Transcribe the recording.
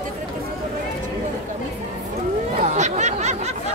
¿Usted cree que no borraron un chingo de camisas?